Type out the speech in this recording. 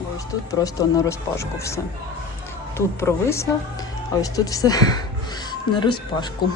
Ось тут просто нараспашку все. Тут провисло, а ось тут все нараспашку.